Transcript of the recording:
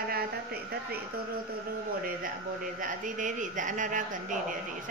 Ra tát rị tô rô bồ đề dạ di đế rị dạ na ra cẩn đi địa rị.